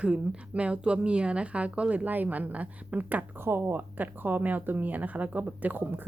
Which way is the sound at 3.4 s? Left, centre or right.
Right.